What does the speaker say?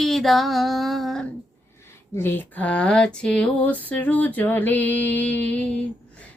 দান লেখা আছে অশ্রু জলে।